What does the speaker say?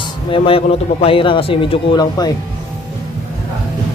Maya-maya ko na ito papahira kasi medyo kulang pa eh.